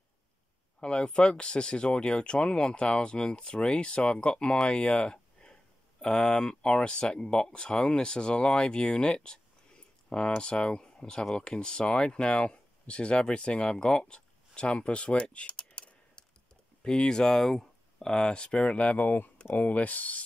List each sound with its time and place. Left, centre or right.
0.7 s speech: left
18.1 s speech: left
18.9 s speech: left